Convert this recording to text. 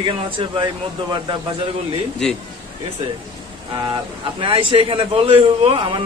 ঠিকানা হচ্ছে ভাই মধ্যবাড্ডা বাজার গল্লি। জি, ঠিক আছে। আর আপনি আইসে এখানে বললেই হবো আমার।